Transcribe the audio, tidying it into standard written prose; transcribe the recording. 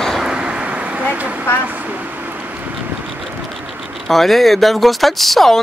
Será que é fácil? Olha, ele deve gostar de sol,